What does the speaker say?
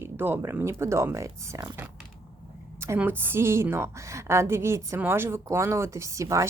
Добре, мені подобається. Емоційно. Дивіться, може виконувати всі ваші.